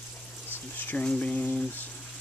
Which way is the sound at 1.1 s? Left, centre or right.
Left.